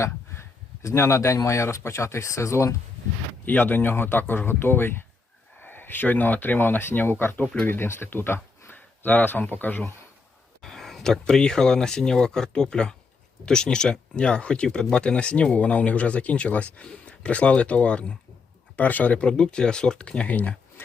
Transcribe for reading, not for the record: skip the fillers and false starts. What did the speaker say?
З дня на день має розпочатись сезон, і я до нього також готовий. Щойно отримав насіннєву картоплю від інституту. Зараз вам покажу. Так, приїхала насіннєва картопля. Точніше, я хотів придбати насіннєву, вона у них вже закінчилась. Прислали товарну. Перша репродукція — сорт "Княгиня".